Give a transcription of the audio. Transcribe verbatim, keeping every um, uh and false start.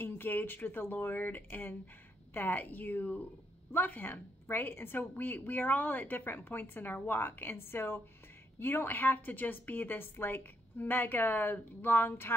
engaged with the Lord and that you love him, right? And so we, we are all at different points in our walk. And so you don't have to just be this like mega long time.